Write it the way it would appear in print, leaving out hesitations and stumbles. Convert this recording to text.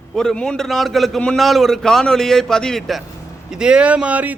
ஒரு 3 நாட்களுக்கு முன்னால் ஒரு காணொலியை பதிவிட்டேன். இதே மாதிரி.